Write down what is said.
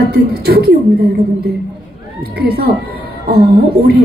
같은 촉이 옵니다, 여러분들. 그래서 올해.